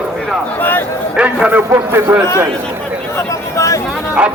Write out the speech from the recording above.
এইখানে উপস্থিত হয়েছেন।